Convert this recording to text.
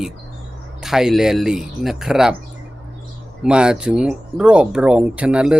ไทยแลนด์ลีกนะครับ มาถึงรอบรองชนะเลิศ